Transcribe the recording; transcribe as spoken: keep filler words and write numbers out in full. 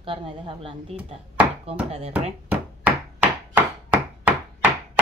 Carne de esa blandita, se compra de res.